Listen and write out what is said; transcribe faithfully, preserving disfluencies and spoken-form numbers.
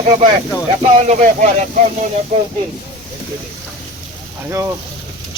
रुपये, एकावन्न रुपये एक वार, एकावन्न दोन, एकावन्न तीन. अयो.